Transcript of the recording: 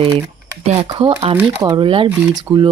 দেখো, আমি করলার বীজগুলো।